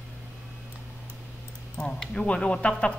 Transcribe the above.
요거 딱딱.